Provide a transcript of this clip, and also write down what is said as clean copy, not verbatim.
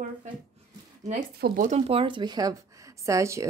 Perfect. Next, for bottom part, we have such